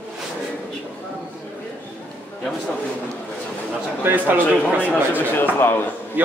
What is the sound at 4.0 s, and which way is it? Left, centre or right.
A man's voice, right.